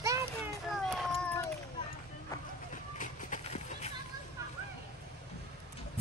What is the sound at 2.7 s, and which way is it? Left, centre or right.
Vehicle, left.